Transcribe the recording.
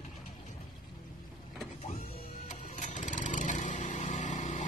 (no speech)